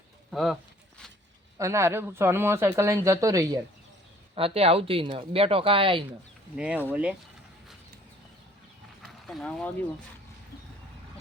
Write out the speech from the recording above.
હા. અને અરે સોનમાં સાયકલ લઈને જતો રહી યાર. હા, તે આવું થયું ને બે ટોકા આયા ને. લે ઓલે ના વાગ્યું.